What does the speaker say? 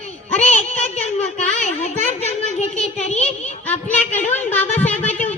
अरे, एकच जन्म काय, हजार जन्म घेतले तरी आपल्याकडून बाबासाहेबाचे.